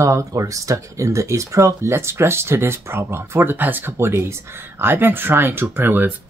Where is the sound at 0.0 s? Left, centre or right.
Right.